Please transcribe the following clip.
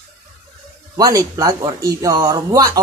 1/8 plug or